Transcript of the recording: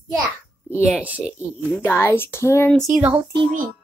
Yeah. Yes, you guys can see the whole TV.